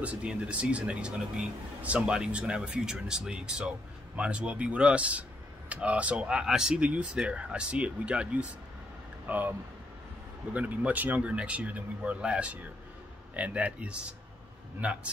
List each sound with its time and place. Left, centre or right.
0.0 s a man's voice: centre
10.5 s a man's voice: centre